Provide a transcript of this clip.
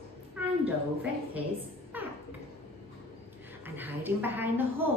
and over his back. And hiding behind the horse.